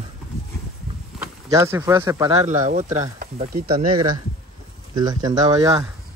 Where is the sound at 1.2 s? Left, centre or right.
Centre.